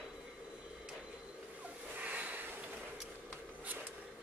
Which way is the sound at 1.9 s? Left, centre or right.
Right.